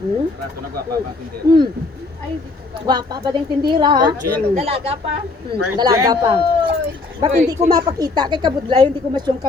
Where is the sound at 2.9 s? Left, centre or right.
Centre.